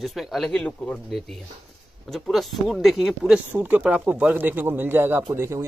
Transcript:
जिसमें अलग ही लुक देती है। और जो पूरा सूट देखेंगे, पूरे सूट के ऊपर आपको वर्क देखने को मिल जाएगा। आपको देखेंगे।